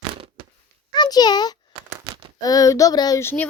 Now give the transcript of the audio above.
A gdzie? Dobra, już nie.